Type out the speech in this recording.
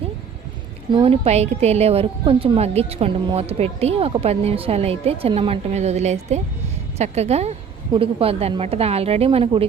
నూనె పైకి తేలే వరకు కొంచెం మగ్గించుకోండి. మూత పెట్టి ఒక 10 నిమిషాలు అయితే చిన్న మంట మీద వదిలేస్తే చక్కగా ఉడికిపోద్ది అనమాట. అది ఆల్రెడీ మనకు.